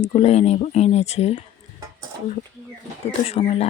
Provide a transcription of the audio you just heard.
এনেছে, একটু তো সময়।